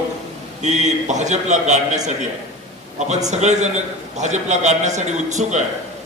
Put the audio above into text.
ही भाजपला गाडण्यासाठी आहे. आपण सगळेजण भाजपला गाडण्यासाठी उत्सुक आहे.